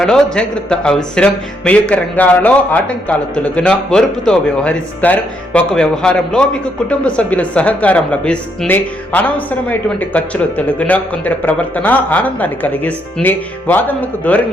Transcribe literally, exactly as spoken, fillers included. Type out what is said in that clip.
జాగ్రత్త అవసరం. మీ యొక్క రంగాలలో ఆటంకాలు తొలగున ఓర్పుతో వ్యవహరిస్తారు. ఒక వ్యవహారంలో మీకు కుటుంబ సభ్యుల సహకారం లభిస్తుంది. అనవసరమైనటువంటి ఖర్చులు తొలగున. కొందరి ప్రవర్తన ఆనందాన్ని కలిగిస్తుంది. వాదనలకు దూరంగా.